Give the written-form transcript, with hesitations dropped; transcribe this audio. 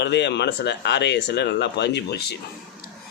என் மனசில் ஆர்ஏஎஸ்ல நல்லா பதிஞ்சு போச்சு.